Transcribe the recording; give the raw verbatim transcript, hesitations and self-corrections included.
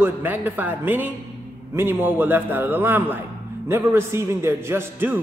Magnified many, many more were left out of the limelight, never receiving their just due.